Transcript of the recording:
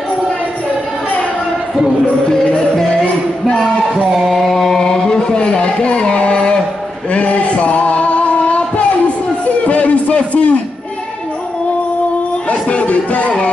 Pour bloquer le pays, Macron nous fait la guerre. Et ça, police aussi, police aussi, reste des terres.